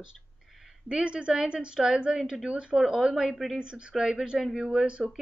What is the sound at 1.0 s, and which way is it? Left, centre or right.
Speech, right.